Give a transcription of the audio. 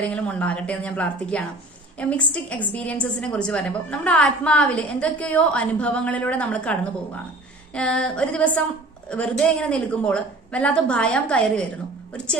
ഉണ്ടാകട്ടെ എന്ന് ഞാൻ പ്രാർത്ഥിക്കുകയാണ്. മിസ്റ്റിക് എക്സ്പീരിയൻസസിനെ കുറിച്ച് പറയുമ്പോൾ നമ്മുടെ ആത്മാവിൽ എന്തൊക്കെയോ അനുഭവങ്ങളിലൂടെ നമ്മൾ കടന്നു പോവുകയാണ്. ഒരു ദിവസം വെറുതെ ഇങ്ങനെ നിൽക്കുമ്പോൾ വല്ലാത്ത ഭയം കയറി വരുന്നു. ഒരു